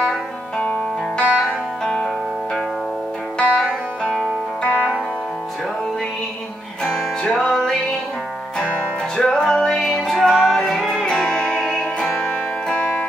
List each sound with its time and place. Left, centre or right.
0.6 s music: left
3.3 s music: centre
9.1 s music: centre